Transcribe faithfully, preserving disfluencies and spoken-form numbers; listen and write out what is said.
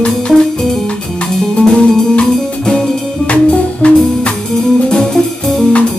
(no speech)